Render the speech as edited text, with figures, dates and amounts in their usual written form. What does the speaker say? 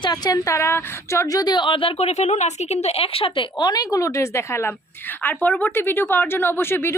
চাচ্ছেন তারা চটজলদি অর্ডার করে ফেলুন। আজকে কিন্তু একসাথে অনেকগুলো ড্রেস দেখালাম। আর পরবর্তী ভিডিও পাওয়ার জন্য অবশ্যই ভিডিও।